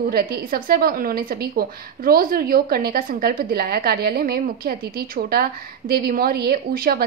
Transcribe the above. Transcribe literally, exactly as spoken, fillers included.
दूर रहती है। इस अवसर पर उन्होंने सभी को रोज योग करने का संकल्प दिलाया। कार्यालय में मुख्य अतिथि छोटा देवी मौर्य, उषा।